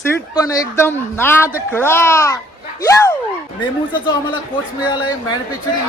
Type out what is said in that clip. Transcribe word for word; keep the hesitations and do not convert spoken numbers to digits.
Seat पण एकदम नाद खळा. मेमूचा जो आम्हाला कोच मिळाला आहे मॅन्युफॅक्चरिंग.